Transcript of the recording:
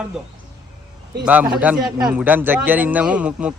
બા, મોઢામાં જગ્યા ની હું મુક મુક.